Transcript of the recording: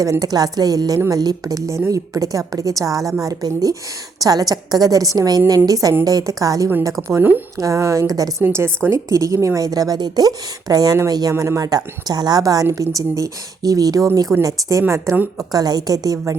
7th క్లాస్లో వెళ్ళాను, మళ్ళీ ఇప్పుడు వెళ్ళాను. ఇప్పటికే అప్పటికే చాలా మారిపోయింది. చాలా చక్కగా దర్శనం అయిందండి. సండే అయితే ఖాళీ ఉండకపోను. ఇంకా దర్శనం చేసుకొని తిరిగి మేము హైదరాబాద్ అయితే ప్రయాణం అయ్యామన్నమాట. చాలా బాగా అనిపించింది. ఈ వీడియో మీకు నచ్చితే మాత్రం ఒక లైక్ అయితే ఇవ్వండి.